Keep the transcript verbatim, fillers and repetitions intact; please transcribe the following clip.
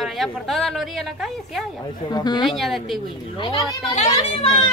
Allá por toda la orilla de la calle, sí hay. Uh-huh. Leña de tihuilote.